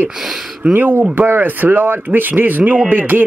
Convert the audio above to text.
New birth, Lord, which is new beginning.